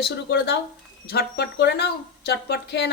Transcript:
শুরু করে দাও, ঝটপট করে নাও, চটপট খেয়ে নাও।